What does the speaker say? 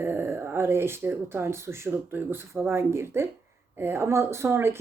Araya işte utanç, suçluluk duygusu falan girdi. Ama sonraki